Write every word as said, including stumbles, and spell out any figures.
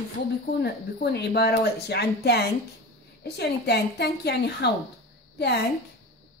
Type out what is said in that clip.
شوفوا، بيكون بيكون عبارة أول شيء عن tank. إيش يعني tank؟ Tank يعني حوض. Tank.